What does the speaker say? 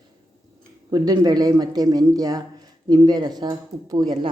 ಉದ್ದಿನಬೇಳೆ ಮತ್ತು ಮೆಂತ್ಯ, ನಿಂಬೆ ರಸ, ಉಪ್ಪು ಎಲ್ಲ.